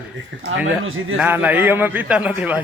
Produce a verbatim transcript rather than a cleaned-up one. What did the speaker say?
આ મહિનો સીધે ના ના, એ અમે પીતા નથી ભાઈ.